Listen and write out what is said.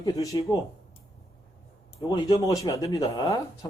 이렇게 두시고 요건 잊어먹으시면 안 됩니다.